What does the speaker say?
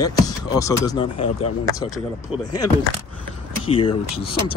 X also does not have that one touch. I gotta pull the handle here, which is sometimes.